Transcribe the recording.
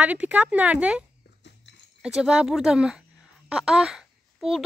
Mavi pick-up nerede? Acaba burada mı? Aa, buldum.